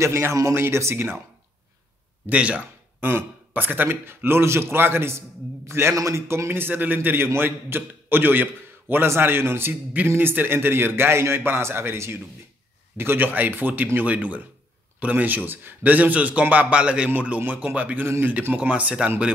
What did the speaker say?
Def li nga xam moom la ñuy def si ginnaaw déjà un, parce que tamit loolu je crois que ni leer na ma ni comme ministère de l'Intérieur mooy jot audio yëpp wala genre yooyu noonu, si biir ministère intérieur gars yi ñooy balancer affaire yi si YouTube bi, di ko jox ay faux type ñu koy dugal. Première chose. Deuxième chose, combat Balla Gaye Modou Lo mooy combat bi gën a nul depuis ma commencé seetaan bëre.